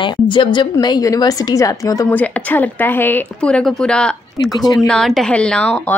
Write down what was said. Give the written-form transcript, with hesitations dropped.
जब जब मैं यूनिवर्सिटी जाती हूँ तो मुझे अच्छा लगता है पूरा का पूरा घूमना, टहलना।